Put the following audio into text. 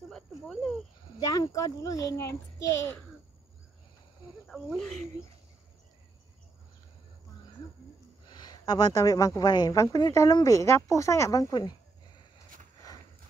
Sebab tu boleh. Dah kau dulu ringan sikit. Tak boleh. Abang tak ambil bangku lain. Bangku ni dah lembik, rapuh sangat bangku ni.